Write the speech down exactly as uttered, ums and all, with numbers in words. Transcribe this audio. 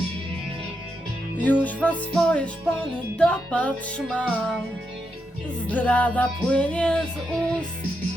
Już was swoje szpony dopatrz mam. Zdrada płynie z ust.